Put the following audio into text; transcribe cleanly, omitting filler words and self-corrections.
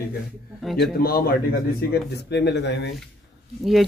ठीक है, ये तमाम आर्टिकल इसी के डिस्प्ले में लगाए हुए हैं। ये।